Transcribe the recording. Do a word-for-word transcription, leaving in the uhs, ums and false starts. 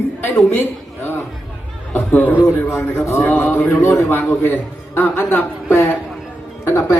ไอ้หนูมิกเออ โลในวังนะครับ อ๋อ เสียง ไอ้หนูโลในวังโอเคอ่ะอันดับแปด อันดับแปด